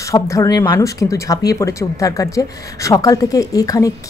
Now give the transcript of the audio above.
সব ধরনের মানুষ কিন্তু ঝাঁপিয়ে পড়েছে উদ্ধার কার্যে। সকাল থেকে এখানে।